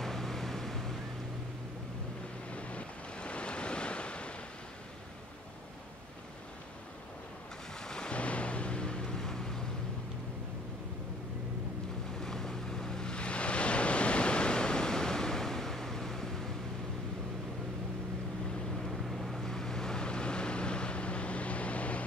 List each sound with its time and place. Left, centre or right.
0.0 s vehicle: centre
2.5 s waves: left
7.8 s a sound: centre
8.1 s a sound: left; by 9.6 s centre
12.2 s waves: centre
18.9 s boat: centre
19.4 s vehicle: centre; by 22.0 s left